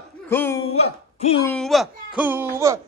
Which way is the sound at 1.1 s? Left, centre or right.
Left.